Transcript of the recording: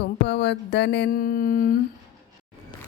తుంపవద్దనెన్.